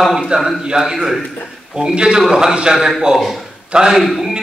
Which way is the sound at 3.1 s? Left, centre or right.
Centre.